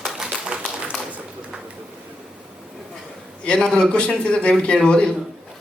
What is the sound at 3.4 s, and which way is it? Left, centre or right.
A man's voice, centre.